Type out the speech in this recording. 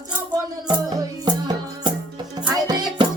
যৌবন লইয়া। আইরে।